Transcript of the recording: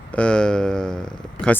Kaç